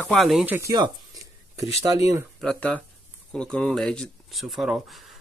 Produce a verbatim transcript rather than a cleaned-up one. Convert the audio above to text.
Com a lente aqui, ó, cristalina, pra tá colocando um L E D no seu farol.